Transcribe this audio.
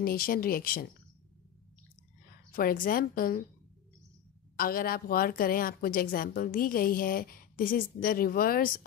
Reaction. For example, अगर आप गौर करें, आपको जो एग्जाम्पल दी गई है, this is the reverse.